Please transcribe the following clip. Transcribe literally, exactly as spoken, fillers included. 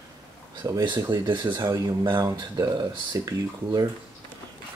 So basically this is how you mount the C P U cooler.